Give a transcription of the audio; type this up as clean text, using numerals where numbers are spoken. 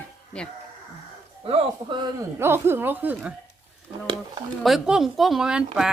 เนี่ย โลครึ่ง โลครึ่งโลครึ่งอ่ะ โลครึ่ง โอ้ยกุ้งกุ้งมาแม่นปลา